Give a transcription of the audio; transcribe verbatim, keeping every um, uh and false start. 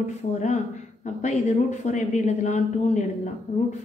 ஃபோரா? அப்போ இது ரூட் ஃபோரை எப்படி எழுதலாம்? டூன்னு எழுதலாம். ரூட்.